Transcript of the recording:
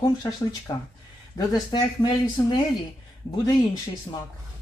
Шашличка. Додасте хмелі сунелі, буде інший смак.